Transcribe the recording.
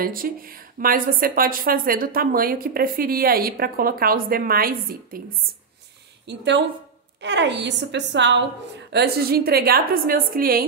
Mas você pode fazer do tamanho que preferir aí para colocar os demais itens. Então, era isso, pessoal. Antes de entregar para os meus clientes,